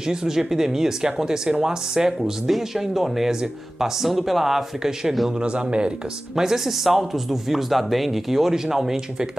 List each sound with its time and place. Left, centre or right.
0.1 s a man's voice: centre
5.4 s speech: right
6.3 s a man's voice: centre